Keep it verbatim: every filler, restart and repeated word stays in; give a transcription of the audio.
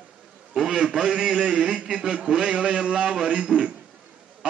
உங்கள் பகுதியிலே இருக்கின்ற குறைகளை எல்லாம் அறிந்து.